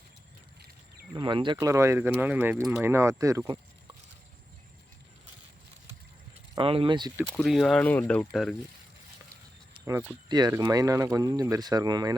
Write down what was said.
மஞ்சள் கலர் வாய் இருக்கிறதுனால மேபி மைனாவாத்தான் இருக்கும். ஆனாலுமே சிட்டுக்குருவியான்னு ஒரு டவுட்டாக இருக்குது. நல்லா குட்டியாக இருக்குது. மைனானா கொஞ்சம் பெருசாக இருக்கும். மைனா.